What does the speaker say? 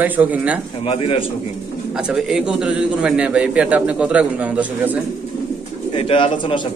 ভাই শৌখিন না? হ্যাঁ, মাদিরার শৌখিন। আচ্ছা ভাই, এই কবুতর যদি কোনো ভাই নেয় ভাই, এই পেয়ারটা আপনি কত রাখবেন ভাই আমার দর্শকের কাছে? এটা আলোচনা।